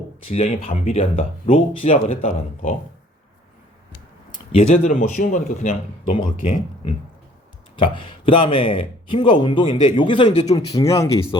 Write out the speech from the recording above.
질량이 반비례한다로 시작을 했다라는 거. 예제들은 뭐 쉬운 거니까 그냥 넘어갈게. 자, 그 다음에 힘과 운동인데 여기서 이제 좀 중요한 게 있어.